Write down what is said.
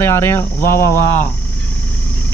आ रहे हैं, वाह वाह वाह।